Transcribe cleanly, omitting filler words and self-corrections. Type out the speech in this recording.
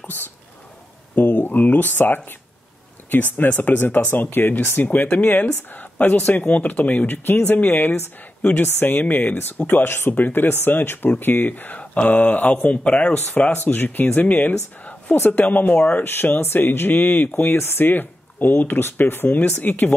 O Lussac, que nessa apresentação aqui é de 50 ml, mas você encontra também o de 15 ml e o de 100 ml. O que eu acho super interessante, porque ao comprar os frascos de 15 ml, você tem uma maior chance aí de conhecer outros perfumes e que vão